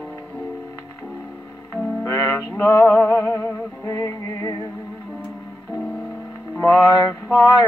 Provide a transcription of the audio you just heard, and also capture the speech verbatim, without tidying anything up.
There's nothing in my fire.